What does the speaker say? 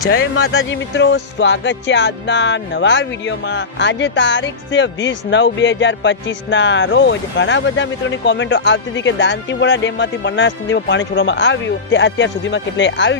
જય માતાજી મિત્રો, સ્વાગત છે આજના નવા વિડીયોમાં. આજે તારીખ છે 20/9/2025ના રોજ. ઘણા બધા મિત્રોની કોમેન્ટો આવતી હતી કે દાંતીવાડા ડેમમાંથી બનાસ નદીમાં પાણી છોડવામાં આવ્યું તે અત્યાર સુધીમાં કેટલે આવ્યું.